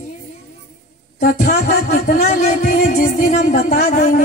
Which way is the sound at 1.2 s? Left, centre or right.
Left.